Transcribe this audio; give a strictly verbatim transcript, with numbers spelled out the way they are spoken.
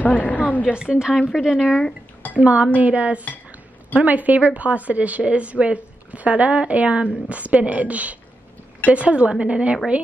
Home just in time for dinner. Mom made us one of my favorite pasta dishes with feta and spinach. This has lemon in it, right?